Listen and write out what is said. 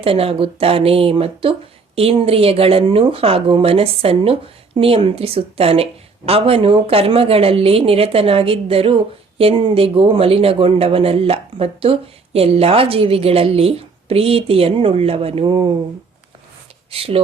ನಿರತನಾಗುತ್ತಾನೆ ಮತ್ತು ಇಂದ್ರಿಯಗಳನ್ನು ಹಾಗೂ ಮನಸ್ಸನ್ನು ನಿಯಂತ್ರಿಸುತ್ತಾನೆ. ಅವನು ಕರ್ಮಗಳಲ್ಲಿ ನಿರತನಾಗಿದ್ದರೂ ಎಂದಿಗೂ ಮಲಿನಗೊಂಡವನಲ್ಲ ಮತ್ತು ಎಲ್ಲ ಜೀವಿಗಳಲ್ಲಿ ಪ್ರೀತಿಯನ್ನುಳ್ಳವನು.